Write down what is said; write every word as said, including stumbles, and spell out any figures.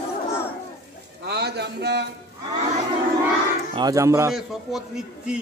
আজ আমরা আজ আমরা শপথ নিচ্ছি।